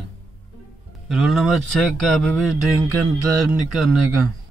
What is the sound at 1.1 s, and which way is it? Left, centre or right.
Speech, centre.